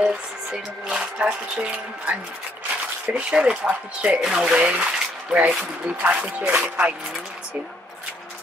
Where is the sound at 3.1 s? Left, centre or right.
Centre.